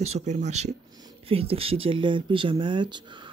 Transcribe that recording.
Supermarché فيه داكشي ديال البيجامات.